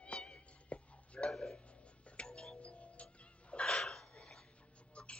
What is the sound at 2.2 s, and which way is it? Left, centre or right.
Music, centre.